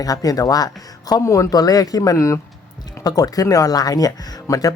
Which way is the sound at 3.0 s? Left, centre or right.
Left.